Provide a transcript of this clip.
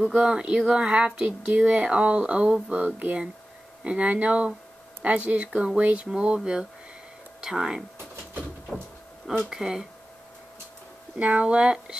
You're gonna have to do it all over again. And I know that's just gonna waste more of your time. Okay. Now let's